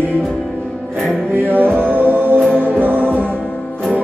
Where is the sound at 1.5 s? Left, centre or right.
Right.